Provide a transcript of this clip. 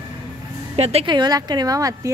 Ya te cayó la crema, Matías.